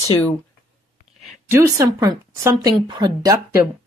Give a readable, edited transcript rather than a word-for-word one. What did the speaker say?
to do something productive.